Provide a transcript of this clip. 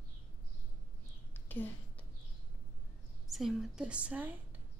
Good. Same with this side.